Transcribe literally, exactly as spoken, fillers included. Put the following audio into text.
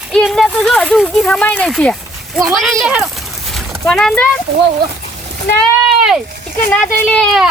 એ અંદર તો જો હજુ ઉગી સમાય નહીં છે. કોના અંદર હેડો. કોના અંદર? ઓ ઓ. નહીં, કે ના જઈ લે.